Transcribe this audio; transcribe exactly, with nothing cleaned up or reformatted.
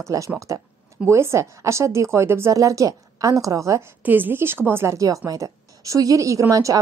Aniqlashmoqda. Bu esa ashaddiy qoidabuzarlarga, aniqrog'i, tezlik ishqibozlariga yoqmaydi. Shu yil yigirmanchi.